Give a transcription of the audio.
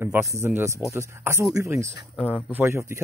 Im wahrsten Sinne des Wortes. Achso, übrigens, bevor ich auf die